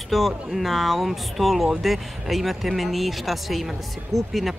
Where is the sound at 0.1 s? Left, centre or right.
Centre.